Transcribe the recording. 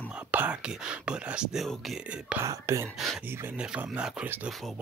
My pocket, but I still get it poppin', even if I'm not Christopher.